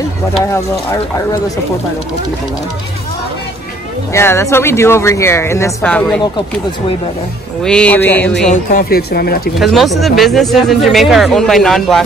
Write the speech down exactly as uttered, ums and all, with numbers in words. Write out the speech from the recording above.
But I have a, I, I rather support my local people, man. Yeah, that's what we do over here in this family. Support your local people is way better. Way, way, way. Cornflakes, and I'm not even Because most of the businesses in Jamaica are owned by non-black.